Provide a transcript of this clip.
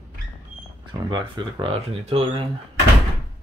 Coming back through the garage and utility room.